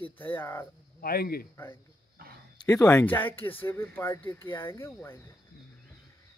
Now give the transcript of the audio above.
आएंगे। आएंगे। ये तो आएंगे, चाहे किसी भी पार्टी के आएंगे, वो आएंगे।